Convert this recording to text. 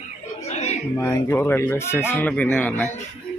Mangalore railway സ്റ്റേഷനിൽ പിന്നെ വന്നേ.